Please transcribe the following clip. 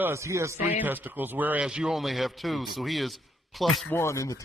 He has three testicles, whereas you only have two, so he is +1 in the